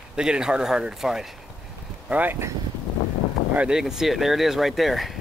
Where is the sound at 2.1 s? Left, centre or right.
Right.